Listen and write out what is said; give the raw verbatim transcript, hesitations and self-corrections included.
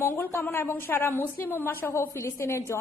মঙ্গল কামনা এবং সারা মুসলিম উম্মাহ সহ ফিলিস্তিনের।